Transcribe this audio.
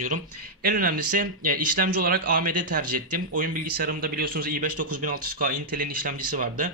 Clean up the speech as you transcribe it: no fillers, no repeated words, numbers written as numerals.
En önemlisi işlemci olarak AMD tercih ettim. Oyun bilgisayarımda biliyorsunuz i5 9600K Intel'in işlemcisi vardı.